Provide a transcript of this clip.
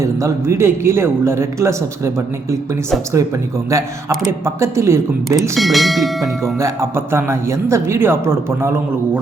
இருந்தால் வீடியோ கீழே உள்ள red colour subscribe பட்டனை கிளிக் பண்ணி சப்ஸ்கிரைப் பண்ணிக்கோங்க. அப்படியே பக்கத்தில் இருக்கும் பெல் சிம்பலையும் கிளிக் பண்ணிக்கோங்க. அப்போ தான் நான் எந்த வீடியோ அப்லோட் பண்ணாலும் உங்களுக்கு.